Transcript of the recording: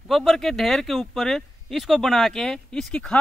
गोबर के ढेर के ऊपर इसको बना के इसकी खाद।